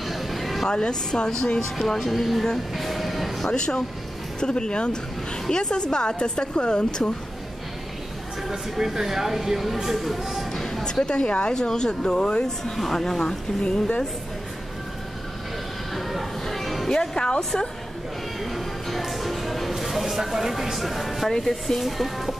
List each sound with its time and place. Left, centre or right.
0.0 s a sound: centre
0.7 s a woman's voice: left
1.8 s speech: centre
2.7 s music: centre
3.4 s a woman's voice: centre
8.5 s speech: centre
10.5 s speech: centre
12.7 s a woman's voice: centre
13.6 s a woman's voice: left
15.9 s a sound: centre
16.9 s a woman's voice: centre
18.4 s a sound: centre
19.7 s speech: centre